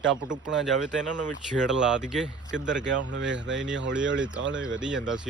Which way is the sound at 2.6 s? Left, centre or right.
Right.